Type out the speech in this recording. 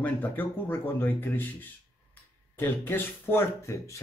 Comenta, ¿qué ocurre cuando hay crisis? Que el que es fuerte se